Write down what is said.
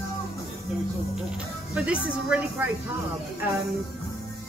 But this is a really great pub.